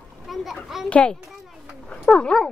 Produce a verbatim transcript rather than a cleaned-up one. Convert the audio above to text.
And, and, Okay. And then I